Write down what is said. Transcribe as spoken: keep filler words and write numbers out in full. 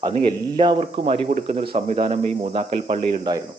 അന്ന് എല്ലാവർക്കും അരി കൊടുക്കുന്നൊരു സംവിധാനം ഈ മൂന്നാക്കൽ പള്ളിയിലുണ്ടായിരുന്നു.